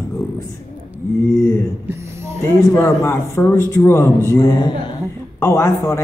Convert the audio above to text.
Yeah. These were my first drums, yeah. Oh, I thought